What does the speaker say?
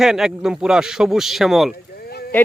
একদম পুরা সবুজ শ্যামল।